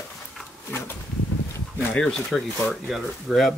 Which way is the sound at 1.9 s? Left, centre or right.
Centre.